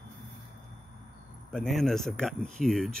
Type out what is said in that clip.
Bananas have gotten huge.